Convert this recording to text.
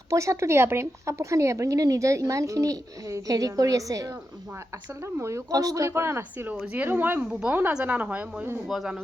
পইচাটো দিব পাৰিম, কাপোৰখন দিব পাৰিম, কিন্তু নিজৰ ইমানখিনি হেৰি কৰি আছে। আচলতে ময়ো কৰোঁ বুলি কৰা নাছিলোঁ, যিহেতু মই ববও নাজানা নহয়, ময়ো বব জানো।